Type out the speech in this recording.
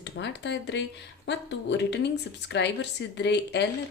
ಮಾಡ್ತಾ ಇದ್ದರೆ ಮತ್ತು ರಿಟರ್ನಿಂಗ್ ಸಬ್ಸ್ಕ್ರೈಬರ್ಸ್ ಇದ್ದರೆ ಎಲ್ಲರಿಗೂ.